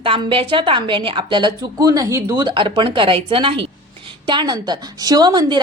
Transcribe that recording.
तांब्याच्या तांब्याने आपल्याला चुकूनही दूध अर्पण करायचं नाही. त्यानंतर शिवमंदिर.